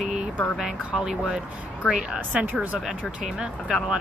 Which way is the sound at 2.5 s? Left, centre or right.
Right.